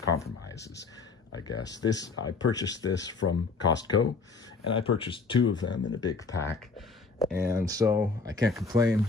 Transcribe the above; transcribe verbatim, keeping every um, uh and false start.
Compromises, I guess. This, I purchased this from Costco, and I purchased two of them in a big pack. And so I can't complain.